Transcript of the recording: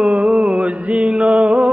ဇိနော။